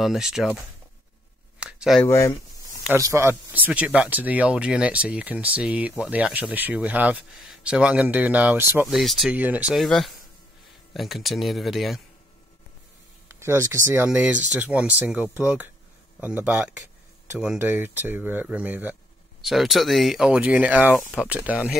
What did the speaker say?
On this job. So I just thought I'd switch it back to the old unit so you can see what the actual issue we have. So what I'm going to do now is swap these two units over and continue the video. So as you can see on these, it's just one single plug on the back to undo to remove it. So we took the old unit out, popped it down here.